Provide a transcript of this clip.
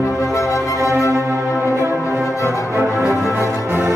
(no speech)